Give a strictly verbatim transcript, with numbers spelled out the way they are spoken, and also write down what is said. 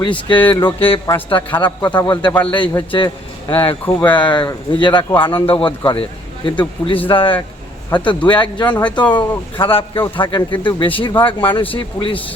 পুলিশকে লোকে পাঁচটা খারাপ কথা বলতে পারলেই হচ্ছে আহ, খুব আহ, নিজেরা খুব আনন্দ বোধ করে, কিন্তু পুলিশরা হয়তো দু একজন হয়তো খারাপ কেউ থাকেন, কিন্তু বেশিরভাগ মানুষই পুলিশ।